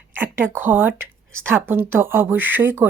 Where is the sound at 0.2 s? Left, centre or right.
Right.